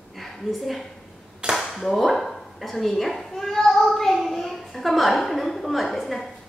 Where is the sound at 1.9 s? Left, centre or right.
Centre.